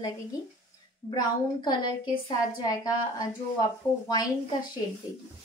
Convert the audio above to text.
लगेगी। Brown colour के साथ जाएगा जो आपको वाइन का शेड देगी।